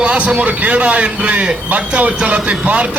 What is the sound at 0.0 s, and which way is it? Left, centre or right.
A man's voice, right.